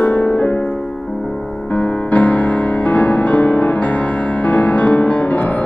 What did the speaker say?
(no speech)